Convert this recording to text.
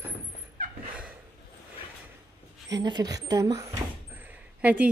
هنا فين خدامه هذه.